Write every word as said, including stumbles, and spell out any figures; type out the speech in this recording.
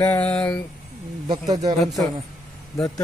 Datta Datta. Datta.